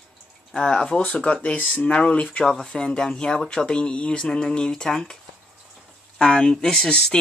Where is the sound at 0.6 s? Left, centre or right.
Centre.